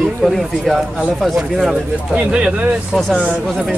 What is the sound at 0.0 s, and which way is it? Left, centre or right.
A man's voice, centre.